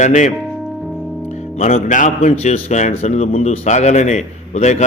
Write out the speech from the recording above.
మనం జ్ఞాపకం చేసుకుని ఆయన సన్నిధి ముందుకు సాగాలని ఉదయకాల.